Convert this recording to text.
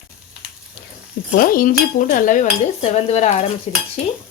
இப்போ இஞ்சி பூண்டு நல்லாவே வந்து செவந்து வர ஆரம்பிச்சிருச்சு.